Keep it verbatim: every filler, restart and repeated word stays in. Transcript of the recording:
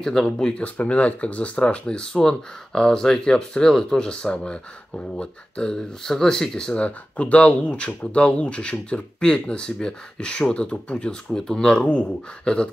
Вы будете вспоминать как за страшный сон, а за эти обстрелы то же самое. Вот. Согласитесь, это куда лучше, куда лучше, чем терпеть на себе еще вот эту путинскую, эту наругу, этот.